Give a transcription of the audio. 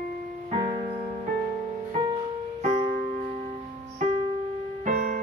(no speech)